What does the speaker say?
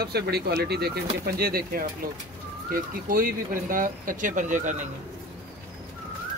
सबसे बड़ी क्वालिटी देखें, इनके पंजे देखें आप लोग कि कोई भी परिंदा कच्चे पंजे का नहीं है।